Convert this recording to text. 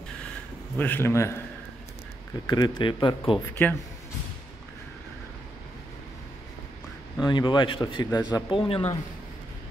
Вышли мы к крытой парковке. Но не бывает, что всегда заполнено.